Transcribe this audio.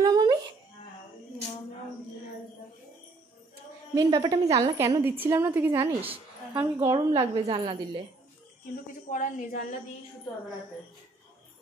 আমি মেন ব্যাপারটা, আমি জানলা কেন দিচ্ছিলাম না তুই কি জানিস? কারণ কি গরম লাগবে জানলা দিলে। কিন্তু কিছু করার নেই, জানলা দিয়েই শুতে হবে রাতে।